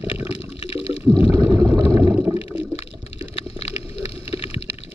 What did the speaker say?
(no speech)